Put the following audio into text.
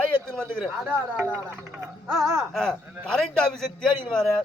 எடுத்துன்னு வந்துக்கிறேன். கரண்ட் ஆபீஸ தேடின்னு வர.